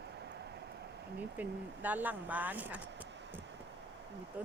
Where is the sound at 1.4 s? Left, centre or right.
Centre.